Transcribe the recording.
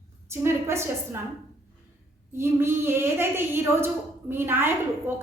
చిన్న రిక్వెస్ట్ చేస్తున్నాను. మీ ఏదైతే ఈరోజు మీ నాయకులు ఒక